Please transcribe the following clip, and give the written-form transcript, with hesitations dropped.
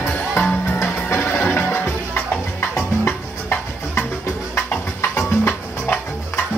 (no speech)